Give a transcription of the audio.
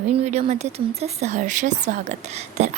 नवीन व्हिडिओमध्ये तुमचं सहर्ष स्वागत. तर.